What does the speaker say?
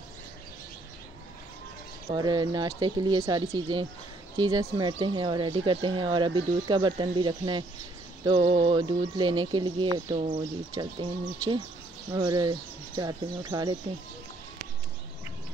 और नाश्ते के लिए सारी चीज़ें समेटते हैं और रेडी करते हैं। और अभी दूध का बर्तन भी रखना है, तो दूध लेने के लिए तो जी चलते हैं नीचे और चारपाइयाँ उठा लेते हैं।